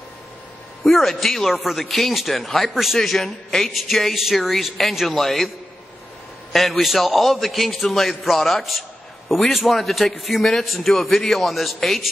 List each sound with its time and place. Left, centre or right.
0.8 s a man's voice: centre
6.5 s a man's voice: centre